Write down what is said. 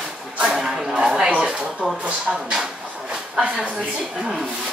弟サブなんだ。あ、サブうち？うん。